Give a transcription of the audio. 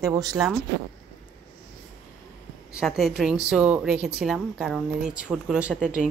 বসলাম, সাথে ড্রিঙ্কসও রেখেছিলাম, কারণ রিচ ফুডগুলোর সাথে ড্রিঙ্কস।